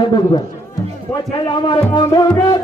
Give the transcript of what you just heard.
ঢুকবেন। বলছে আমার বন্ধুকে।